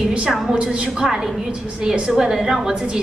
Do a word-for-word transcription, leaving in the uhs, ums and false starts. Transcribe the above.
育项目，就是去跨领域，其实也是为了让我自己。